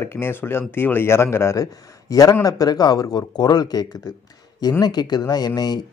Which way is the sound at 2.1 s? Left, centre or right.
Left.